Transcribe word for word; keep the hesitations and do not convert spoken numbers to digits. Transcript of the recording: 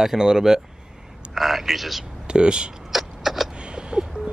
Back in a little bit. Alright, deuces. Deuce.